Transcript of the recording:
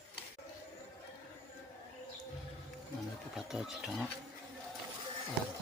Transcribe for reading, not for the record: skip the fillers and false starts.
நம்ம இப்போ பற்ற வச்சிட்டோம்.